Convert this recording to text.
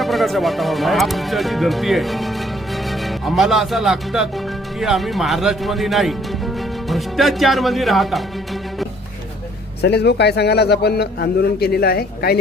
प्रकारचं वातावरण आहे. महापुरुषाची धरती आहे. आम्हाला असं लागतात की आम्ही महाराष्ट्रामध्ये नाही, भ्रष्टाचारमध्ये राहत आहोत. शैलेश भाऊ, काय सांगाल? आज आपण आंदोलन केलेलं आहे, काय?